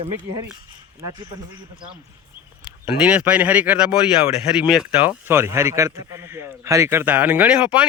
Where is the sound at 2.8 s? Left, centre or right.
Centre.